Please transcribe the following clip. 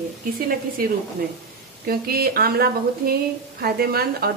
किसी न किसी रूप में, क्योंकि आंवला बहुत ही फायदेमंद और।